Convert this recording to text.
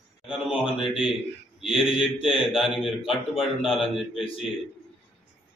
జగన్మోహన్ రెడ్డి ఏది చెప్తే దానికి మీరు కట్టుబడి ఉండాలని చెప్పేసి.